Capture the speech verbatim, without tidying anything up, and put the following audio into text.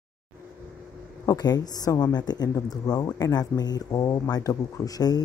Okay, so I'm at the end of the row and I've made all my double crochets.